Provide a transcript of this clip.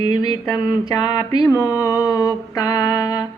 जीवितं चापि मोक्ता.